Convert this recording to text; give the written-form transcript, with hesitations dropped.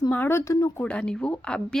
ಮಾಡೋದನ್ನು ಕೂಡ ನೀವು ಅಭ್ಯಾಸ.